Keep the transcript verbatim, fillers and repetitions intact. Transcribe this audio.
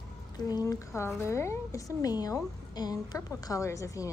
Green color is a male and purple color is a female.